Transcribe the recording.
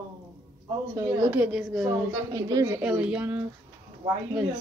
So look at this, guys. And there's Eliana. Why you here?